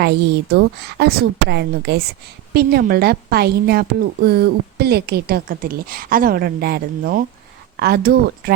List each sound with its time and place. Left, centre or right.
0.0 s a woman's voice: right